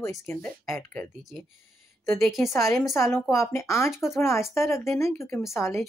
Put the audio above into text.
वो इसके अंदर ऐड कर दीजिए। तो देखिए सारे मसालों को आपने आंच को थोड़ा आहिस्ता रख देना, क्योंकि मसाले।